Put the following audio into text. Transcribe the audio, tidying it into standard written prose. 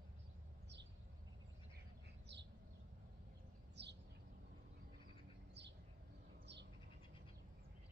(no speech)